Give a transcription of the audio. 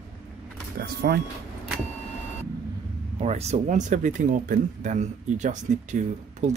That's fine. Alright, so once everything open, then you just need to pull